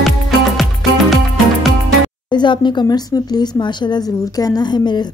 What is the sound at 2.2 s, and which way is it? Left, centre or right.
Speech, left.